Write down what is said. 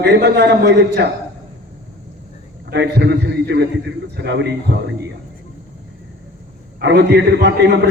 കരിമ്പന്താനം മൊയ്തച്ച എത്തിയിട്ടുണ്ട്. സഖാവിനെയും സ്വാഗതം ചെയ്യാം. 68-ൽ പാർട്ടി മെമ്പർ.